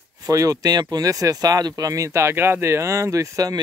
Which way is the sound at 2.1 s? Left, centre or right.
Right.